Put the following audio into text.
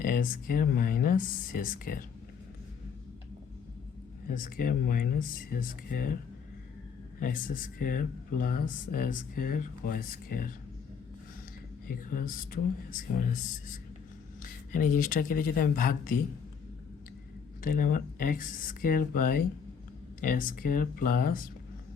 A square minus c square, a square minus c square, x square plus a square y square equals to a square minus c square. এই জিনিসটাকে যদি আমি ভাগ দিই, তাহলে আমার x square by a square plus.